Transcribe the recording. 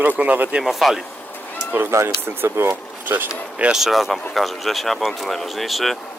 Roku nawet nie ma fali w porównaniu z tym, co było wcześniej. Jeszcze raz Wam pokażę Grzesia, bo on to najważniejszy.